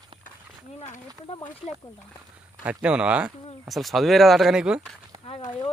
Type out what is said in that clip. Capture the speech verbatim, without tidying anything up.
నేను ఎట్లుంటా, మనిషి లెక్కుంటా. అట్నే ఉన్నావా? అసలు చదువే రాదటగా నీకు. ఆగా.